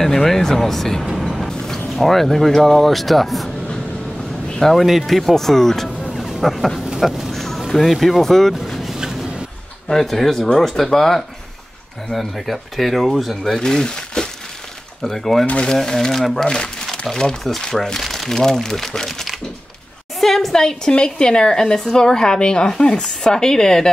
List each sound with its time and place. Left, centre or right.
0.0 s speech: centre
1.1 s vehicle: centre
1.5 s a sound: centre
2.0 s speech: centre
4.6 s speech: centre
6.2 s dog: centre
7.1 s speech: centre
7.3 s a sound: centre
9.8 s speech: centre
13.4 s speech: centre
15.0 s speech: centre
16.4 s a sound: centre
17.4 s a woman's voice: centre
20.6 s speech: left